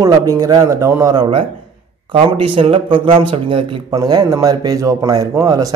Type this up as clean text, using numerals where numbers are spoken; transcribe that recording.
அப்படிங்கிற அந்த டவுன் ஆரோவில் காம்படிஷனில் ப்ரோக்ராம்ஸ் அப்படிங்கிறத கிளிக் பண்ணுங்கள். இந்த மாதிரி பேஜ் ஓப்பன் ஆகிருக்கும். அதில்.